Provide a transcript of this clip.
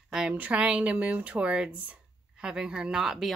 I'm trying to move towards having her not be